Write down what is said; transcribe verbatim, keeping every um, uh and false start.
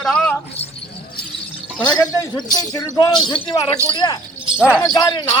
உலகத்தை சுத்தி திருக்கோணம் சுத்தி வரக்கூடிய பிரம்மச்சாரி.